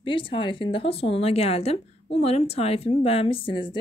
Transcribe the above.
Bir tarifin daha sonuna geldim. Umarım tarifimi beğenmişsinizdir.